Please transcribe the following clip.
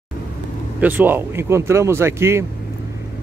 Pessoal, encontramos aqui